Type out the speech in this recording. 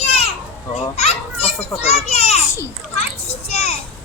O, Chodźcie, chodź, chodź, chodź. Chodźcie!